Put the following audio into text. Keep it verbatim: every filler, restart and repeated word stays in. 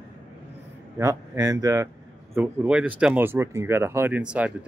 Yeah, and uh, the, the way this demo is working, you've got a H U D inside the